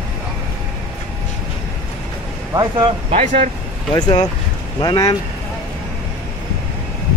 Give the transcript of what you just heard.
Bye sir. Bye sir. Bye sir. Bye ma'am.